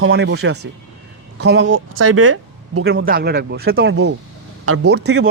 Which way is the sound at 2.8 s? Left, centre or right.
Right.